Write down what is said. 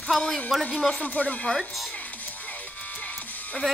Probably one of the most important parts of